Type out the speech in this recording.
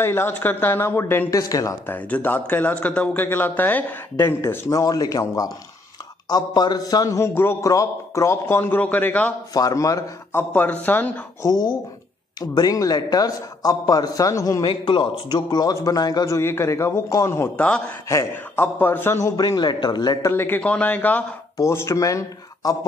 इलाज करता है ना वो डेंटिस्ट कहलाता है। जो दांत का इलाज करता है वो क्या कहलाता है? डेंटिस्ट। मैं और लेके आऊंगा। A person who grow crop, crop कौन ग्रो करेगा? Farmer. A person who bring letters, a person who make clothes, जो क्लॉथ्स बनाएगा, जो ये करेगा वो कौन होता है? A person who bring letter, letter लेके कौन आएगा? पोस्टमैन। अ